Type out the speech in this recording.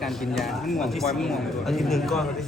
การกินยา มันง่วง ปล่อยมันง่วง อาทิตย์หนึ่งก้อนอาทิตย์